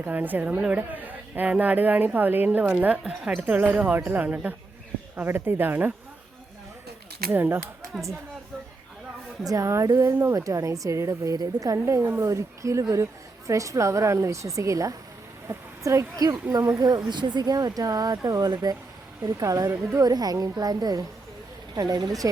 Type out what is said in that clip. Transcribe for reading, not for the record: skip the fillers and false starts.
കാണിച്ചത്. നമ്മളിവിടെ നാടുകാണി പവലിയനിൽ വന്ന അടുത്തുള്ള ഒരു ഹോട്ടലാണ് കേട്ടോ. അവിടുത്തെ ഇതാണ്. ഇത് കണ്ടോ, ജാടുവെന്നോ മറ്റോ ആണ് ഈ ചെടിയുടെ പേര്. ഇത് കണ്ടു കഴിഞ്ഞാൽ നമ്മൾ ഒരിക്കലും ഒരു ഫ്രഷ് ഫ്ലവർ ആണെന്ന് വിശ്വസിക്കില്ല. അത്രയ്ക്കും നമുക്ക് വിശ്വസിക്കാൻ പറ്റാത്ത പോലത്തെ ഒരു കളർ. ഇതും ഒരു ഹാങ്ങിങ് പ്ലാന്റ് കണ്ടോ. ഇതിന്റെ.